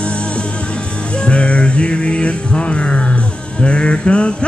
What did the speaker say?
There's Jimmy and Connor. There comes.